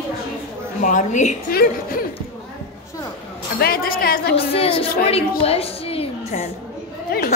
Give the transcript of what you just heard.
Mod me. I bet this guy has like a million 40 questions. 10. 30.